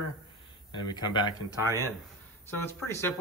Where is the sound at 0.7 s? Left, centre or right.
Centre.